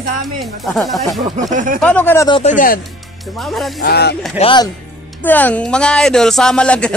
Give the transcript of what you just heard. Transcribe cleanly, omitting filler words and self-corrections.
Sa amin, matuto na kayo. Paano ka natuto niyan? Sumama lang din sa kanila. Yan. Yan, mga idol, sama lang.